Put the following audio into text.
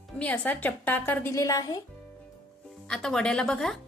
मी असा चपटा आकार दिलेला आहे. आता वड्याला बघा.